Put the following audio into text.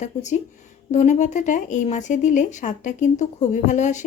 কুচি। ধনে পাতাটা এই মাছে দিলে স্বাদটা কিন্তু খুবই ভালো আসে।